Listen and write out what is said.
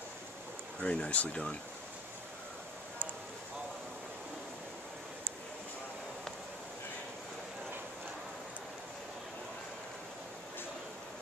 Very nicely done.